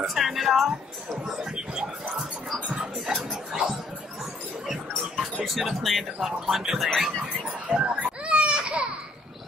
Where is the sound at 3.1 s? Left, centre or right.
Centre.